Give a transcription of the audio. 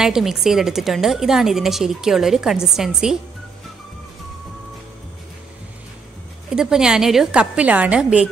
നന്നായിട്ട് മിക്സ് ചെയ്തെടുത്തിട്ടുണ്ട്. ഇതാണ് ഇതിന്റെ ശരിക്കുള്ളൊരു കൺസിസ്റ്റൻസി. ഇതിപ്പോൾ ഞാനൊരു കപ്പിലാണ് ബേക്ക്.